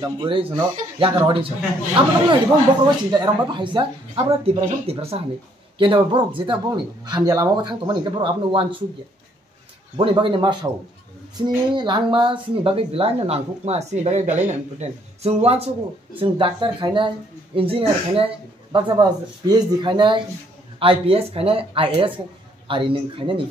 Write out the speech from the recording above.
Bwrwi sono yakar hodi so. Abo no nai bong bokhorogo chinta erong ba haisa, abo Tiprasa Tiprasa hinwi. Kintu borok jeta bongni hamya lama o thang tongmani hwnkhe borok abono uansukya. Boni bagwi no ma sao. Chini langma, chini bagwi belai no nangkukma, chini bagwi belai no important. Chwng uansugo, chwng doctor khainai, engineer khainai, baksa ba PhD khainai, IPS khainai, IAS khainai, ari nwng khainani.